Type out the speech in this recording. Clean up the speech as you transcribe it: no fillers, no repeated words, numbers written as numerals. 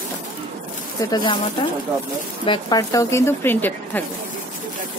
সেটা জামাটা, ব্যাক পার্টটাও কিন্তু প্রিন্টেড থাকবে।